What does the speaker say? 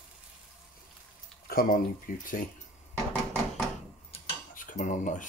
Come on, you beauty. That's coming on nice.